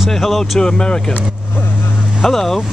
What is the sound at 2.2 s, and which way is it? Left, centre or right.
Speech, centre.